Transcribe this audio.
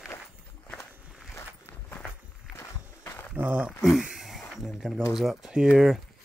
And it kind of goes up here.